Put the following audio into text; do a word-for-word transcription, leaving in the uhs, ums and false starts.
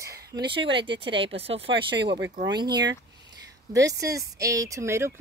I'm gonna show you what I did today, but so far I'll show you what we're growing here. This is a tomato plant.